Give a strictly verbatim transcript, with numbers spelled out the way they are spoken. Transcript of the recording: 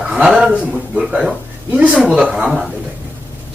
강하다는 것은 뭘- 뭘까요? 인성보다 강하면 안 된다.